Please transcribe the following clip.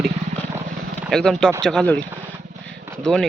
एकदम टॉपच्या कालोडी दोन्ही.